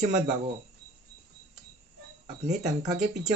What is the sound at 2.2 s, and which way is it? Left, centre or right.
Speech, right.